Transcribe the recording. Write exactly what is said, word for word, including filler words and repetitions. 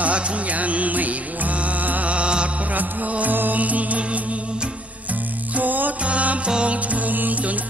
คงยังไม่วาดระทม ขอตามปองชมจน